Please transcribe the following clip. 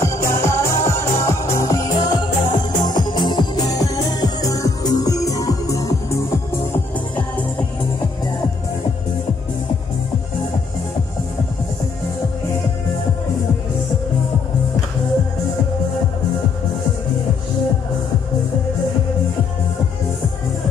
(no speech)